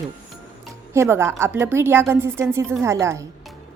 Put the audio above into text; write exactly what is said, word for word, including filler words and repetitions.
हे बघा, आपलं पीठ या कन्सिस्टन्सीचं झालं आहे.